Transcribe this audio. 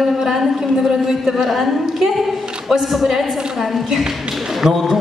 Вареників, не врятуйте вареники. Ось поваряться вареники. Ну,